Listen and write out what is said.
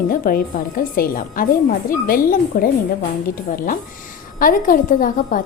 நீங்கள் வழிபாடுகள் செய்யலாம். அதே மாதிரி வெல்லம் கூட நீங்கள் வாங்கிட்டு வரலாம். அதுக்கு அடுத்ததாக.